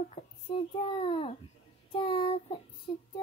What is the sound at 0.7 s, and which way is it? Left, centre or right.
A child's voice, left.